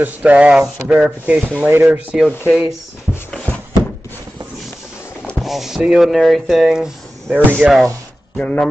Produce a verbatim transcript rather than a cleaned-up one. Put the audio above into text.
Just uh, for verification later, sealed case. All sealed and everything. There we go. Got a number.